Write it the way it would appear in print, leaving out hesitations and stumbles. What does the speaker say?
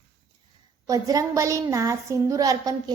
बजरंगबलींना सिंदूर अर्पण.